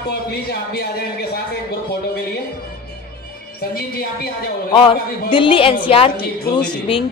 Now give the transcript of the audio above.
Please आप भी आ जाएं इनके साथ एक ग्रुप फोटो के लिए। संजीव जी आप भी आ जाओ। और दिल्ली एनसीआर की पुरुष विंग।